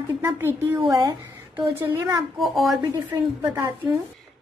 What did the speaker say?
कितना प्रिटी हुआ है। तो चलिए मैं आपको और भी डिफरेंट बताती हूँ।